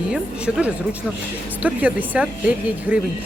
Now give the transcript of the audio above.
Що дуже зручно, 159 гривень.